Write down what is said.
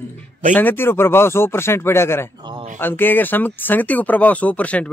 भाई। संगति रो प्रभाव 100% पड़्या करे। हाँ। अब के अगर संगति को प्रभाव 100%।